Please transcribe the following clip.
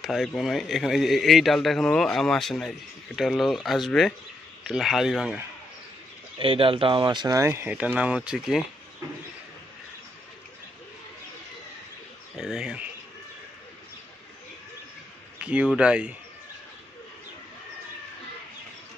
থাই পোনাই। এখানে এই ডালটা এখনো আম আসে নাই, এটা হলো আসবে, এটা হলো হাড়ি ভাঙা। এই ডালটা আম আসে নাই, এটার নাম হচ্ছে কি, এই দেখেন কিউডাই।